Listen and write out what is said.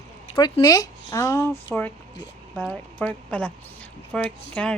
Pork ni? Oh, pork. Pork pala. Pork curry.